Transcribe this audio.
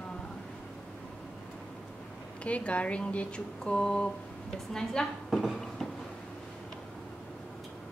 Okay, garing dia cukup. Just nice lah.